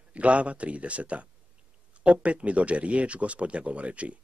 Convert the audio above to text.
Glava 30. Opet mi dođe riječ Gospodnja govoreći.